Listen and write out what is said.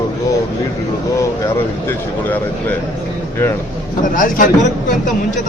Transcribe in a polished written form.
ಅವ್ರಿಗೋ, ಅವ್ರ ಲೀಡರ್ಗಳಿಗೋ, ಯಾರೋ ಹಿತೈಷಿಗಳು ಯಾರೋ ಇದ್ರೆ ಹೇಳೋಣ. ರಾಜಕೀಯ ಬರೋಕ್ಕಿಂತ ಮುಂಚೆ.